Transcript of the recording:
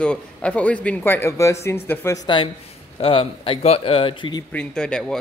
So I've always been quite averse since the first time I got a 3D printer that